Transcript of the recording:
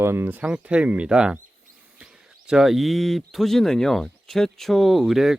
상태입니다. 자, 이 토지는요, 최초 의뢰